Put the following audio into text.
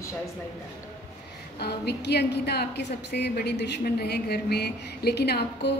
Is like that. Vicky Ankita आपके सबसे बड़ी दुश्मन रहे घर में, लेकिन आपको।